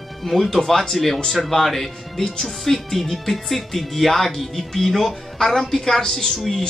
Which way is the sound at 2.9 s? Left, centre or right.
Centre.